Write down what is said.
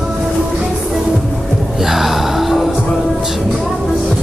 야, 참.